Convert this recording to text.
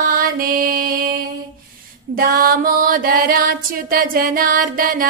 दामोदराच्युत Janardan.